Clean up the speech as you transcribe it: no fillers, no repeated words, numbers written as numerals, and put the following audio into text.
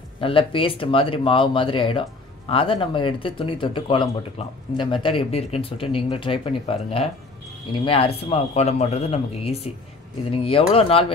நல்லா பேஸ்ட் மாதிரி மாவு மாதிரி ஆகிடும். அதை நம்ம எடுத்து துணி தொட்டு கோலம் போட்டுக்கலாம். இந்த மெத்தட் எப்படி இருக்குன்னு சொல்லிட்டு நீங்களும் ட்ரை பண்ணி பாருங்கள். இனிமேல் அரிசி மாவு கோலம் போடுறது நமக்கு ஈஸி. இது நீங்கள் எவ்வளோ நாள்.